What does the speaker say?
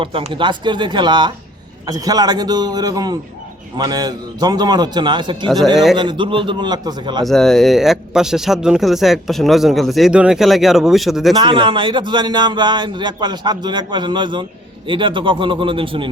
করতাম, কিন্তু আজকের যে খেলা, আজকে খেলাটা কিন্তু এরকম মানে জমজমাট হচ্ছে না। কি জানি এরকম জানি দুর্বল দুর্বল লাগতেছে খেলা। আচ্ছা, এক পাশে 7 জন খেলতেছে, এক পাশে 9 জন খেলতেছে, এই ধরনের খেলা কি আরো ভবিষ্যতে দেখছি? না না না, এটা তো জানি না আমরা। এক পাশে 7 জন, এক পাশে 9 জন, এটা তো কখনো কোনোদিন শুনি।